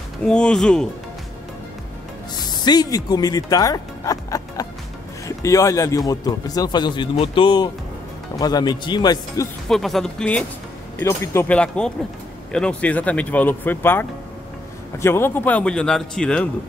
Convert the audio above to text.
Um uso cívico-militar. E olha ali o motor. Precisando fazer uns vídeos do motor, um vazamentinho, mas isso foi passado pro cliente. Ele optou pela compra. Eu não sei exatamente o valor que foi pago. Aqui, ó, vamos acompanhar o milionário tirando.